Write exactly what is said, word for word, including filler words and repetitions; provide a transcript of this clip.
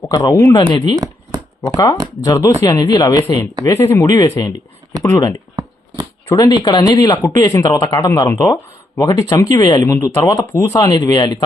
ఒక రౌండ్ అనేది ఒక జర్దోసి అనేది ఇలా వేసేయండి. వేసేసి ముడి వేసేయండి. ఇప్పుడు చూడండి చూడండి ఇక్కడ అనేది ఇలా కుట్టు వేసిన తర్వాత కాటన్ దారంతో ఒకటి చమ్కీ వేయాలి ముందు, తర్వాత పూస అనేది వేయాలి.